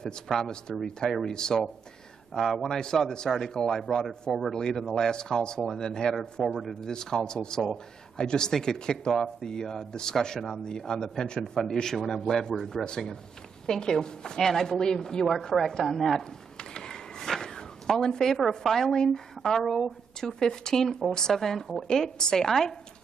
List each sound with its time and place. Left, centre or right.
0.3 s a man's voice: centre
0.8 s a man's voice: centre
3.8 s a man's voice: centre
6.4 s a man's voice: centre
6.7 s a man's voice: centre
16.7 s a sound: centre
18.6 s a man's voice: centre